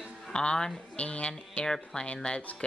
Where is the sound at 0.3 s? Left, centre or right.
Left.